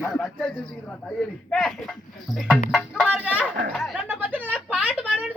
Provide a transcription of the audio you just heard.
வச்சா சிரிச்சுக்கிறான் தையலி. இங்க பாருங்க, என்னை பத்தி நல்லா பாட்டு பாடுவேன்னு.